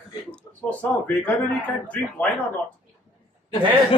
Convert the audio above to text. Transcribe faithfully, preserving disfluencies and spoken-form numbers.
So, sir, veganary can drink wine or not?